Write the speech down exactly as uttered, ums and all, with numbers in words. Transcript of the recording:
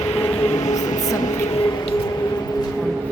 Це центр.